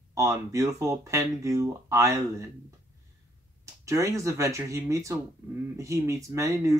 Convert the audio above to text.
On beautiful Pengu Island. During his adventure, he meets many new